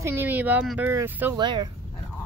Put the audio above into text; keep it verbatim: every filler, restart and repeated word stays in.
Panini Bomber is still there.